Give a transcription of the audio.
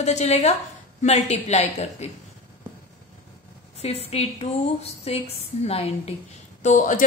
पता चलेगा? मल्टीप्लाई करके 52,690। तो जब